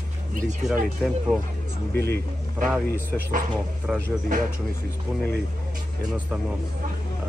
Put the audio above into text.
Diktirali tempo, bili pravi, sve što smo tražili od igrača oni su ispunili. Jednostavno,